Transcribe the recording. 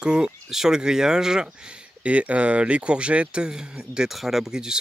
Sur le grillage et les courgettes d'être à l'abri du